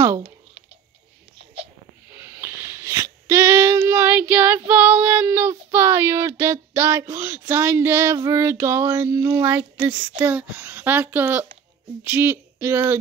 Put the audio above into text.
No. Then like I fall in the fire that I never going like this, like a G.